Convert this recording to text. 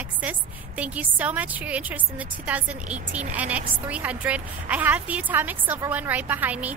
Lexus. Thank you so much for your interest in the 2018 NX300. I have the Atomic Silver one right behind me.